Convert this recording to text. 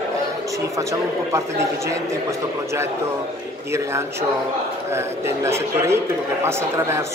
Ci facciamo un po' parte dirigente in questo progetto di rilancio del settore ippico che passa attraverso